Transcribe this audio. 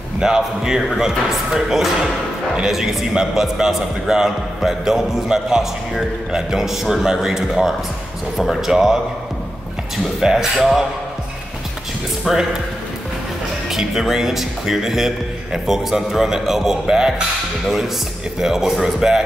Now from here, we're going through a sprint motion. And as you can see, my butt's bouncing off the ground, but I don't lose my posture here and I don't shorten my range with the arms. So from a jog to a fast jog to a sprint, keep the range, clear the hip, and focus on throwing the elbow back. You'll notice if the elbow throws back,